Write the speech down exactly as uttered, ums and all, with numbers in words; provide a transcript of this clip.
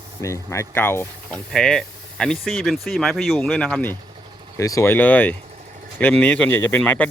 นี่ไม้เก่าของแท้ อันนี้ซี่เป็นซี่ไม้พยุงด้วยนะครับนี่ สวยๆเลย เล่มนี้ส่วนใหญ่จะเป็นไม้ประ